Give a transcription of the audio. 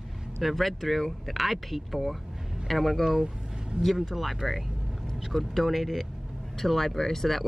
that I've read through, that I paid for, and I'm gonna go give them to the library. Just go donate it to the library so that